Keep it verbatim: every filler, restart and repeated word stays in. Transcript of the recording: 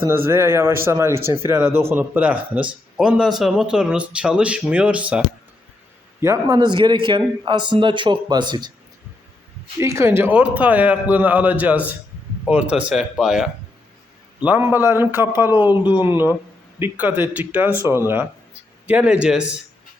Veya yavaşlamak için frene dokunup bıraktınız. Ondan sonra motorunuz çalışmıyorsa yapmanız gereken aslında çok basit. İlk önce orta ayaklığını alacağız, orta sehpaya. Lambaların kapalı olduğunu dikkat ettikten sonra geleceğiz.